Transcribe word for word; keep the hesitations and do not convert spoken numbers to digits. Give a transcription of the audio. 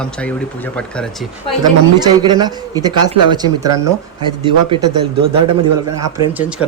आमच्या एवढी पूजापाठ करायची. आता मम्मीच्या इकडे ना इथे काच लावायची मित्रांनो आणि दिवा पेटत जाईल. दो दर टायमा दिवा लागला. हा फ्रेम चेंज.